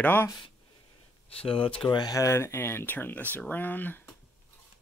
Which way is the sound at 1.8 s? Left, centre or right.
Left.